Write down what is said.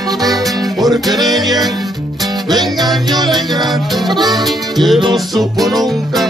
Porque en ella le engañó la ingrata, que no supo nunca.